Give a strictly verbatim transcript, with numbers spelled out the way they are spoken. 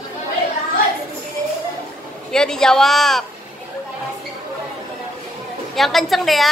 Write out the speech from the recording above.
Ya dijawab. Yang kenceng deh ya.